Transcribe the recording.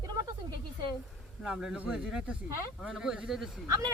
কিরম মারতাছেন কে কিসে? না, আমরা বয়ে জিরাইতেছি। হ্যাঁ? আমরা বয়ে জিরাইতেছি। আপনার।